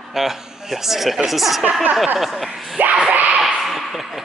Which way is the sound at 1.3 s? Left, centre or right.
Centre.